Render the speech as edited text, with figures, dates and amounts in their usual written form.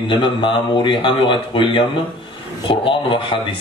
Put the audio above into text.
Nima ma'muriy hamma yoq aytib qo'yilganmi? Qur'on va hadis.